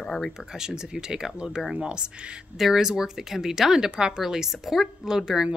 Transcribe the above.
There are repercussions if you take out load-bearing walls. There is work that can be done to properly support load-bearing